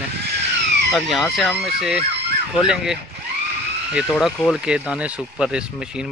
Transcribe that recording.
अब यहाँ से हम इसे खोलेंगे, ये तोड़ा खोल के दाने से ऊपर इस मशीन।